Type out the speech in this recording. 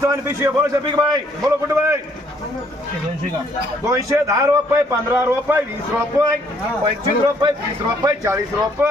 पिशवी. बोलो शफीक भाई, बोलो कुठे भाई. 210 रुपये, 15 रुपये, 20 रुपये, 25 रुपये, 30 रुपये, 40 रुपये.